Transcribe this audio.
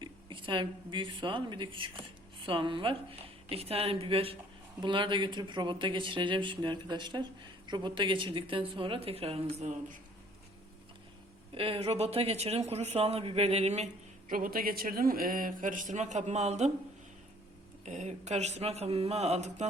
İki tane büyük soğan, bir de küçük soğanım var. İki tane biber. Bunları da götürüp robotta geçireceğim şimdi arkadaşlar. Robotta geçirdikten sonra tekrar aranızda olur. Robota geçirdim. Kuru soğanla biberlerimi robota geçirdim. Karıştırma kabıma aldım. Karıştırma kabıma aldıktan